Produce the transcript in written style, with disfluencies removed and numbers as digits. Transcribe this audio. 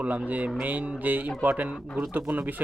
বললাম যে মেইন যে ইম্পর্টেন্ট গুরুত্বপূর্ণ বিষয়।